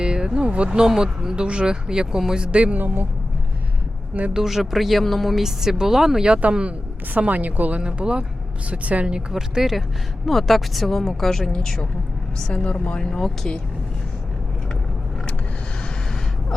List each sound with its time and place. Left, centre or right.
0.0 s speech: centre
2.7 s speech: right
4.4 s speech: centre; by 7.8 s right
7.8 s a woman's voice: centre